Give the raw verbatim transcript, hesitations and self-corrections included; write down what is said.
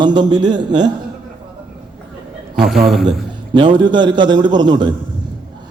തമ്പിൽ ഏ ആ ഫാദറിന്റെ ഞാൻ ഒരു കാര്യം കഥയും കൂടി പറഞ്ഞോട്ടെ.